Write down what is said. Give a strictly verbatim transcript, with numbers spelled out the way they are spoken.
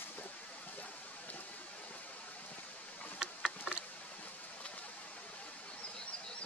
(no speech)